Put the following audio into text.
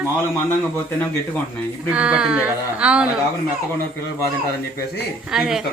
మామూలుగా మందంగా పోతేనే గట్టిగా ఉంటున్నాయి. ఇప్పుడు ఇప్పుడు పట్టిందే కదా, అలా కాకుండా మెత్తగా ఉన్న పిల్లలు బాగా తింటారని చెప్పేసి చూపిస్తాను.